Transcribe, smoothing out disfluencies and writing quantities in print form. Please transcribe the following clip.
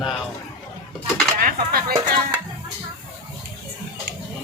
นาว จ้าขอผักเลยค่ะ